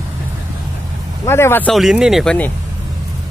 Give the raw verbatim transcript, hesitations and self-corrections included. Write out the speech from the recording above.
มาได้วัดเสาหลินนี่นี่เพิ่นนี่